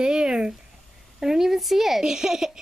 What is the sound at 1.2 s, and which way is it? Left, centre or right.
Speech, centre.